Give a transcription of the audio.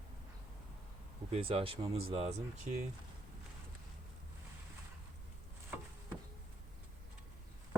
Bu bezi açmamız lazım ki.